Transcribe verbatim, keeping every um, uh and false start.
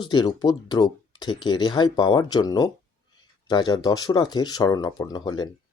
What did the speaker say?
উপদ্রব থেকে রেহাই পাওয়ার জন্য রাজা দশরথের শরণাপন্ন হলেন।